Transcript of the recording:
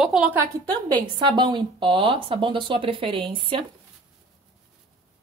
Vou colocar aqui também sabão em pó, sabão da sua preferência.